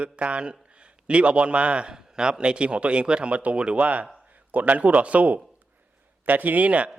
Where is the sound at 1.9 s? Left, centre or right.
Centre.